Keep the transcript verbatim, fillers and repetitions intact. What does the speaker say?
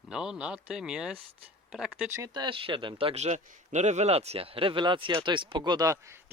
No na tym jest praktycznie też siedem, także no rewelacja. Rewelacja to jest pogoda.